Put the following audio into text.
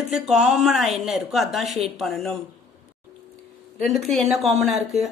காமனாக என்ன இருக்கோ அதான் ஷேட் பண்ணணும். ரெண்டுத்துலையும் என்ன காமனாக இருக்குது?